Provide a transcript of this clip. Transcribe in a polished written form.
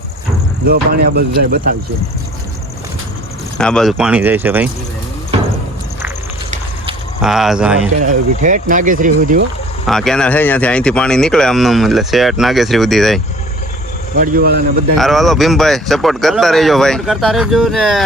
જો પાણી આ બાજુ જાય બતાવશે. આ બાજુ પાણી જાય છે ભાઈ. હા, જો અહીંયા. ઠેઠ નાગેશ્રી સુધી હો. હા, કેનાલ છે, ત્યાંથી અહીંથી પાણી નીકળે આમનું, એટલે શેઠ નાગેશ્રી સુધી જાય. વાડીવાળાને બધા. હારો હાલો ભીમભાઈ, સપોર્ટ કરતા રહેજો ભાઈ. કરતા રહેજો ને.